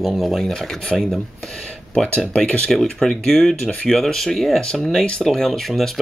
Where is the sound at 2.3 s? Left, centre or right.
Left.